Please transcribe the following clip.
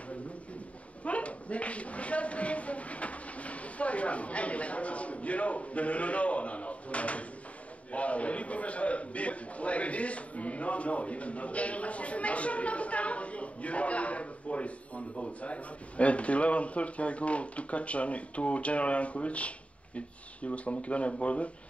You know, no. Far away. Big like this? No, even not. You know, we have the forest on the both sides. At 11:30 I go to Kačani, to General Jankovic, it's Yugoslav-Macedonia border.